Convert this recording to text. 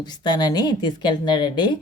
చూపిస్తానని తీసుకెళ్తున్నాడండి.